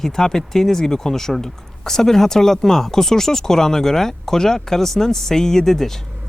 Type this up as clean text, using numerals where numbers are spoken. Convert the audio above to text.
Hitap ettiğiniz gibi konuşurduk. Kısa bir hatırlatma. Kusursuz Kur'an'a göre koca karısının seyyididir.